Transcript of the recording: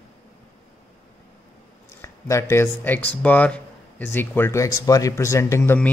That is, x bar is equal to x bar representing the mean.